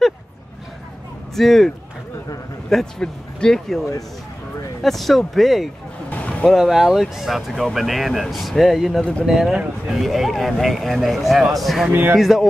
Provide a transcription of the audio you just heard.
Dude, that's ridiculous. That's so big. What up, Alex? About to go bananas. Yeah, you another banana? B-A-N-A-N-A-S. He's the